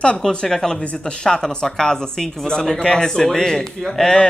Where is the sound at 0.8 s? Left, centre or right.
Left.